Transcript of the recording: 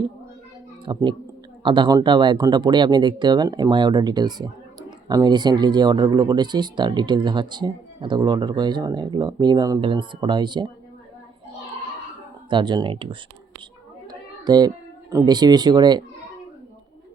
আপনি আধা ঘন্টা বা 1 ঘন্টা পরেই আপনি দেখতে পাবেন এই my order ডিটেলসে। আমি রিসেন্টলি যে অর্ডারগুলো করেছি তার ডিটেলস দেখাচ্ছে, এতগুলো অর্ডার করেছে, মানে এগুলো মিনিমাম ব্যালেন্স করা হয়েছে, তার জন্য এটি। তো বেশি বেশি করে।